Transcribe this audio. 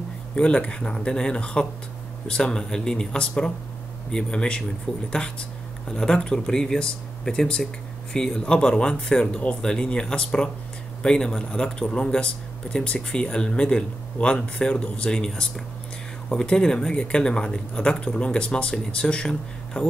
يقول لك إحنا عندنا هنا خط يسمى ال linea aspera بيبقى ماشي من فوق لتحت. ال adductor brevis بتمسك في ال upper 1 third of the linea aspera، بينما ال adductor longus بتمسك في ال middle 1 third of the linea aspera. وبالتالي لما اجي اتكلم عن ال adductor longus muscle insertion هقول.